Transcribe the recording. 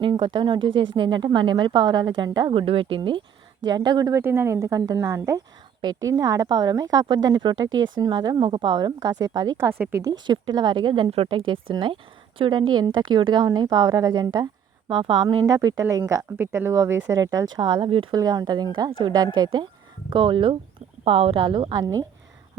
నేను కొత్తగా నోటీస్ చేసింది ఏంటంటే మా నెమలి పావురాల జంట గుడ్డు పెట్టింది. జంట గుడ్డు పెట్టిందని ఎందుకంటున్నా అంటే పెట్టింది ఆడపావురమే, కాకపోతే దాన్ని ప్రొటెక్ట్ చేస్తుంది మాత్రం మగ పావురం. కాసేపు అది కాసేపు ఇది షిఫ్ట్ల వారీగా దాన్ని ప్రొటెక్ట్ చేస్తున్నాయి. చూడండి ఎంత క్యూట్గా ఉన్నాయి పావురాల జంట. మా ఫామ్ నిండా పిట్టలే, ఇంకా పిట్టలు అవి వేసే రెట్టలు చాలా బ్యూటిఫుల్గా ఉంటుంది ఇంకా చూడ్డానికైతే. కోళ్ళు పావురాలు అన్నీ.